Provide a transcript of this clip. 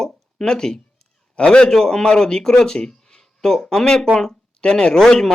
નથી. હવે જો અમારો દીકરો છે તો અમે પણ તેને રોજ.